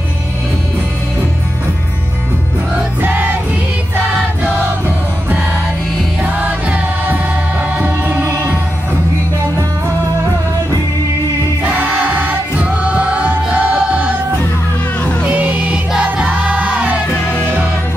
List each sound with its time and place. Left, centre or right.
3.0 s music: right
6.2 s music: right
11.6 s music: right
15.2 s music: right